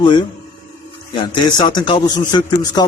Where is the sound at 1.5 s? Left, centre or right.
Centre.